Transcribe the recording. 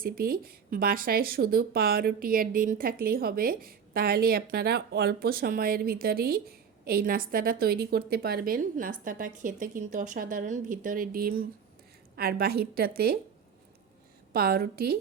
Recipe. বাসায় শুধু পাউরুটি আর ডিম থাকলেই হবে, তাহলে আপনারা অল্প সময়ের ভিতরেই এই নাস্তাটা তৈরি করতে পারবেন। নাস্তাটা খেতে কিন্তু অসাধারণ, ভিতরে ডিম আর বাহিরটাতে পাউরুটি।